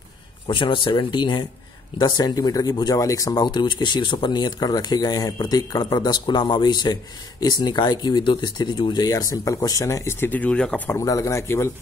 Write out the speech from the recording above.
Question number 17 है, 10 centimetre की भुजा वाले एक समबाहु त्रिभुज के शीर्षों पर नियत कण रखे गए हैं, प्रत्येक कण पर 10 कूलम आवेश है। इस निकाय की विद्युत स्थितिज ऊर्जा, यार सिंपल क्वेश्चन है, स्थितिज ऊर्जा का फॉर्मूला लगना है केवल।